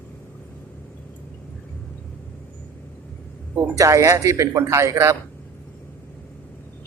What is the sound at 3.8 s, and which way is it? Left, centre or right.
Speech, right.